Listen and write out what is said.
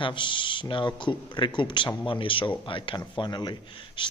Have now recouped some money, so I can finally